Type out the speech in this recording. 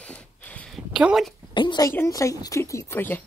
Come on, inside, inside, it's too deep for you.